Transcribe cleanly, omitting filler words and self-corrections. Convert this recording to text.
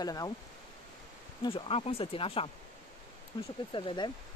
Meu. Nu știu, acum să țin așa. Nu știu cât se vede.